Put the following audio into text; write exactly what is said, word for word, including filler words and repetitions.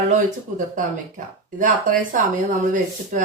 വെള്ളം ഒഴിച്ച് കുതിർത്താൻ വെക്കാം. ഇത് അത്രയും സമയം നമ്മൾ വെച്ചിട്ട്.